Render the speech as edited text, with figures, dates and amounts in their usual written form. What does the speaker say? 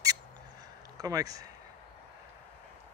Kom Rex.